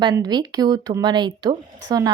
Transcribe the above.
ಬಂದ್ವಿ. ಕ್ಯೂ ತುಂಬಾ ಇತ್ತು. ಸೊ.